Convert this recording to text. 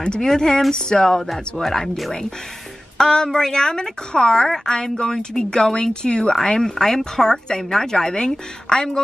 To be with him, so that's what I'm doing. Right now I'm in a car. I'm going to be going to, I am parked, I'm not driving. I'm going